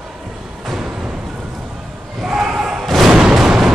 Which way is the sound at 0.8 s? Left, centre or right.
Centre.